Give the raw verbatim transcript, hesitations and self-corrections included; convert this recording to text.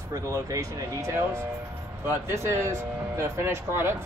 For the location and details. But this is the finished product.